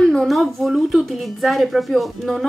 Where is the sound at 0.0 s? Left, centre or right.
Centre.